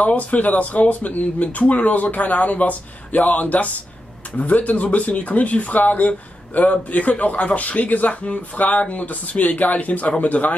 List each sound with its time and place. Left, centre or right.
0.0 s speech: left